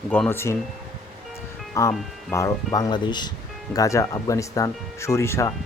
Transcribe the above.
গণচিন, আম বাংলাদেশ, গাঁজা আফগানিস্তান, সরিষা।